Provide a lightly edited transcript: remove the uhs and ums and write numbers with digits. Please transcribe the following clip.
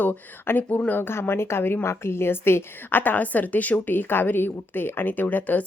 आणि पूर्ण घामाने कावेरी माखलेली असते. आता सरते शेवटी कावेरी उठते आणि तेवढ्यातच.